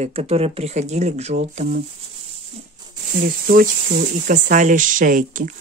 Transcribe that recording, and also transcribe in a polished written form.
Которые приходили к желтому листочку и касались шейки.